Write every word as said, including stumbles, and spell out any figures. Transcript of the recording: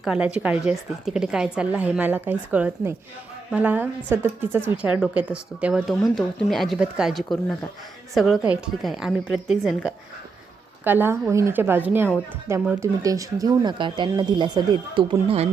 कलाची काळजी असते. तिकडे काय चाललं आहे मला काहीच कळत नाही. मला सतत तिचाच विचार डोक्यात असतो. तेव्हा तो म्हणतो, तुम्ही अजिबात काळजी करू नका, सगळं काही ठीक आहे. आम्ही प्रत्येकजण का कला वहिनीच्या बाजूने आहोत, त्यामुळे तुम्ही टेन्शन घेऊ नका. त्यांना दिलासा देत तो पुन्हा.